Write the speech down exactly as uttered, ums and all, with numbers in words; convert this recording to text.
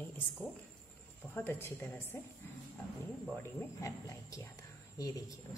इसको बहुत अच्छी तरह से अपनी बॉडी में अप्लाई किया था। ये देखिए दोस्तों।